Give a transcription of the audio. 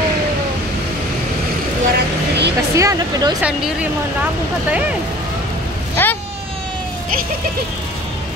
200.000. Kasihan, depe doi sandiri menabung kata e.